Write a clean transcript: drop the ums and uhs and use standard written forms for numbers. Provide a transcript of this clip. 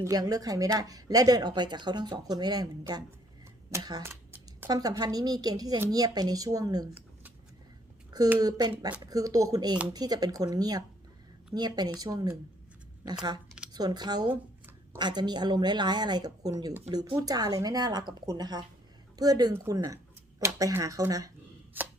ยังเลือกใครไม่ได้ และเดินออกไปจากเขาทั้งสองคนไม่ได้เหมือนกัน นะคะ ความสัมพันธ์นี้มีเกณฑ์ที่จะเงียบไปในช่วงหนึ่ง คือตัวคุณเองที่จะเป็นคนเงียบ เงียบไปในช่วงหนึ่ง นะคะ ส่วนเขา อาจจะมีอารมณ์ร้ายๆอะไรกับคุณอยู่ หรือพูดจาอะไรไม่น่ารักกับคุณนะคะ เพื่อดึงคุณอะกลับไปหาเขานะ